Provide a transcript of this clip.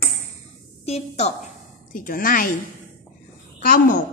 Tiếp tục thì chỗ này có một.